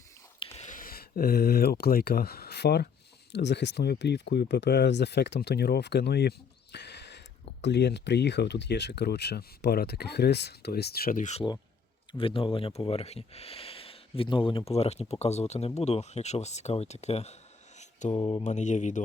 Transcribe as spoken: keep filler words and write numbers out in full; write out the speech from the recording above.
Е, обклейка фар захисною плівкою, П П Ф з ефектом тоніровки. Ну і клієнт приїхав, тут є ще, коротше, пара таких рис, тобто ще дійшло відновлення поверхні. Відновлення поверхні показувати не буду. Якщо вас цікавить таке, то в мене є відео.